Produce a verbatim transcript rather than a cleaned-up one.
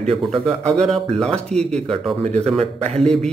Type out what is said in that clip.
India quota का। अगर आप लास्ट ईयर के कट ऑफ में, जैसे मैं पहले भी।